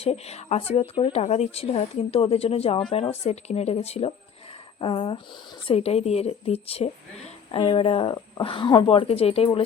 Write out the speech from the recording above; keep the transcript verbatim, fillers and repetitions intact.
আশীর্বাদ করে টাকা দিচ্ছিল হয়তো, কিন্তু ওদের জন্য জামা প্যান্টও সেট কিনে রেখেছিলো, সেইটাই দিয়ে দিচ্ছে। এবারে আমার বরকে যেটাই বলে।